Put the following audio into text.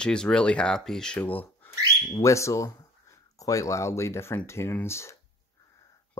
She's really happy. She will whistle quite loudly different tunes.